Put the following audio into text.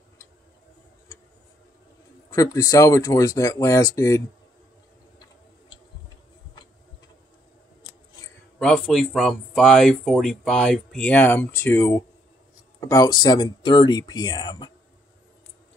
Crypt of Salvatore's that lasted roughly from 5:45 p.m. to about 7:30 p.m.